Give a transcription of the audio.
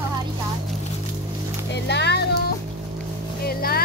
Helado. Helado.